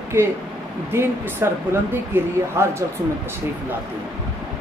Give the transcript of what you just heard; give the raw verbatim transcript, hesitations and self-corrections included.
के दीन की सरबुलंदी के लिए हर जलसों में तशरीफ़ लाते हैं।